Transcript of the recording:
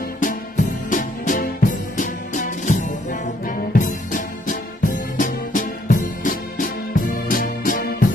(no speech)